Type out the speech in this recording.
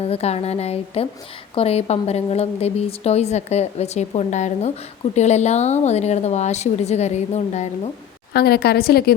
കാണാനായിട്ട് കുറേ പമ്പരങ്ങളും ബീച്ച് ടോയ്സൊക്കെ വെച്ചേപ്പുണ്ടായിരുന്നു. കുട്ടികളെല്ലാം അതിന് കിടന്ന് വാശി പിടിച്ച് കരയുന്നുണ്ടായിരുന്നു. അങ്ങനെ കരച്ചിലൊക്കെ.